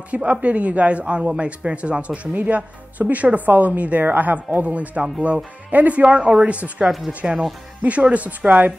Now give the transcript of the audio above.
Keep updating you guys on what my experience is on social media, so be sure to follow me there. I have all the links down below. And if you aren't already subscribed to the channel, be sure to subscribe.